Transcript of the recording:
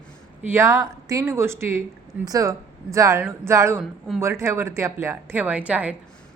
या तीन गोष्टींचं जाळून उंबरठ्यावरती आपल्या ठेवायच्या आहेत.